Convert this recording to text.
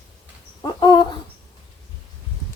Oo.